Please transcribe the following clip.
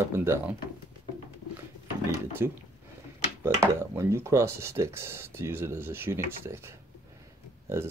Up and down if you needed to. But when you cross the sticks to use it as a shooting stick, as